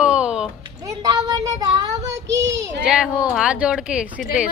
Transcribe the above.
वृंदावन धाम की जय हो। हाथ जोड़ के सीधे।